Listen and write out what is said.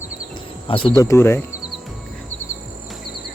हा सुद्धा तूर आहे.